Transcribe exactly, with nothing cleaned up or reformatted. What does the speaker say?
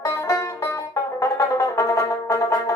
(no speech)